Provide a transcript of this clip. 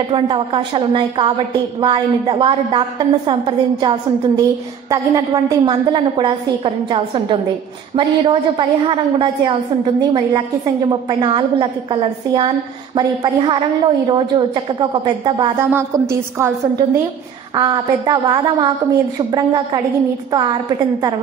అటువంటి అవకాశాలు ఉన్నాయి. కాబట్టి వారు డాక్టర్ను సంప్రదించాల్సి ఉంటుంది. తగినటువంటి మందులను కూడా స్వీకరించాల్సి ఉంటుంది. మరి ఈ రోజు పరిహారం కూడా చేయాల్సి ఉంటుంది. మరి లక్కీ సంఖ్య 34, lucky colour cyan. మరి పరిహారంలో ఈ రోజు చక్కగా ఒక పెద్ద బాదామాకును తీసుకోవాల్సి ఉంటుంది. ఆ పెద్ద బాదామాకు మీరు శుభ్రంగా కడిగి నీటితో ఆరపెట్టిన తర్వాత.